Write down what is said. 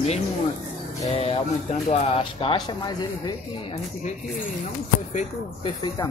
Mesmo aumentando as caixas, mas a gente vê que não foi feito perfeitamente.